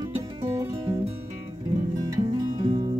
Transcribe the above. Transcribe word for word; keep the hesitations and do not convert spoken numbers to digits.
(no speech)